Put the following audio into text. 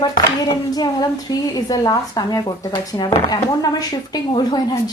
এবার থ্রি এর এনার্জি, আমি ভাবলাম 3 is the last, আমি আর করতে পারছি না। বাট এমন আমার শিফটিং হলো এনার্জি।